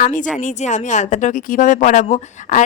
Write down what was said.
আমি জানি যে আমি আলতাটা ওকে কীভাবে পরাবো। আর